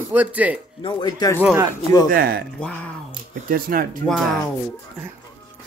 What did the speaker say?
Flipped it. No, it does not do that. Wow. It does not do that. Wow.